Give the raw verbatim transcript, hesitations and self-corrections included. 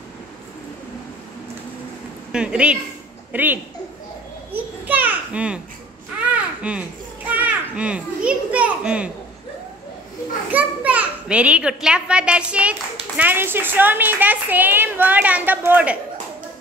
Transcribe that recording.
Mm, read. Read. Ikka. Mm. A. Mm. Ka. Mm. Ibbe. Mm. Kappa. Very good. Clap for Darshit. Now you should show me the same word on the board.